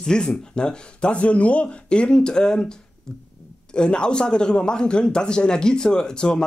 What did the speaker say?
Wissen, ne? Dass wir nur eben eine Aussage darüber machen können, dass sich Energie zur